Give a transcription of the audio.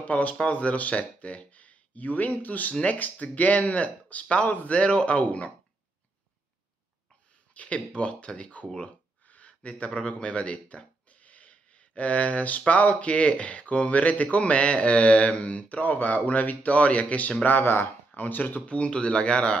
Palo Spal 07, Juventus Next Gen Spal 0-1. Che botta di culo, detta proprio come va detta. Spal che, converrete con me, trova una vittoria che sembrava a un certo punto della gara.